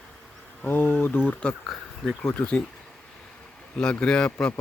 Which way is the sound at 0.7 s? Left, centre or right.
Left.